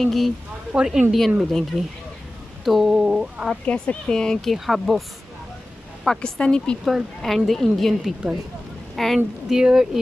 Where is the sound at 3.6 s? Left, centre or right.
Centre.